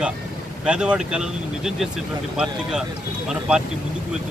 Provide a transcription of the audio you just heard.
పేదవాడి కలలను నిజం చేసేటువంటి పార్టీగా మన పార్టీ ముందుకు వెళ్తుంది.